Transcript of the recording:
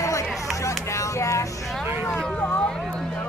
Like shut down. Yeah.